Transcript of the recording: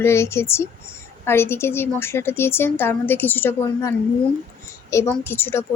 রেখেছি। আর এদিকে যে মশলাটা দিয়েছেন তার মধ্যে কিছুটা পরিমাণ নুন এবং কিছুটা।